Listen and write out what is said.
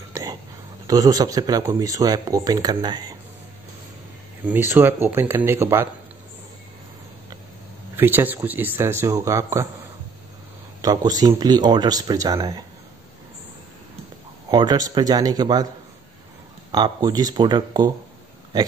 करते हैं। दोस्तों सबसे पहले आपको मीशो ऐप ओपन करना है। मीशो ऐप ओपन करने के बाद फीचर्स कुछ इस तरह से होगा आपका। तो आपको सिंपली ऑर्डर्स पर जाना है। ऑर्डर्स पर जाने के बाद आपको जिस प्रोडक्ट को